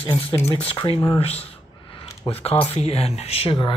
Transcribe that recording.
Instant mixed creamers with coffee and sugar. I